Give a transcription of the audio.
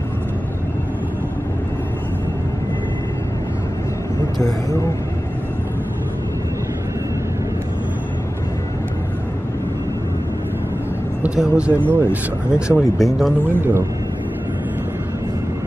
What the hell? What the hell was that noise? I think somebody banged on the window.